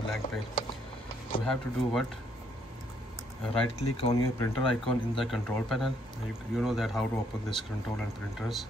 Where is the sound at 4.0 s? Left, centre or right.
Centre.